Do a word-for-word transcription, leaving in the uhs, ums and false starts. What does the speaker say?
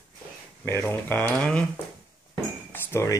Meron kang storage.